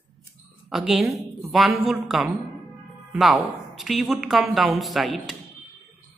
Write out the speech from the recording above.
Again 1 would come. Now 3 would come downside.